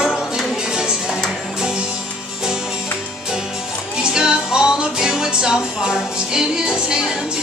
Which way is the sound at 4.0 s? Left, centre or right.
Centre.